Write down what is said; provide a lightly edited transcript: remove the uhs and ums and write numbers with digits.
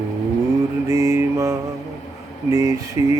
পূর্ণিমা নিশি।